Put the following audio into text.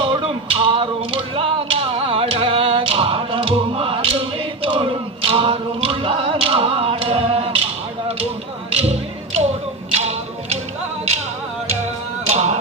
തോടും ആറുമുള്ള നാട്. പാടവും അരുവി തോടും ആറുമുള്ള നാട്. പാടവും അരുവി തോടും ആറുമുള്ള നാട്.